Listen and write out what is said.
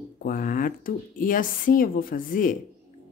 Quarto, e assim eu vou fazer.